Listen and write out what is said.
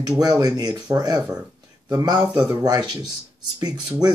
Dwell in it forever. The mouth of the righteous speaks wisdom.